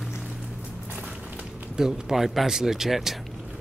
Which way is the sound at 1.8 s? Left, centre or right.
Centre.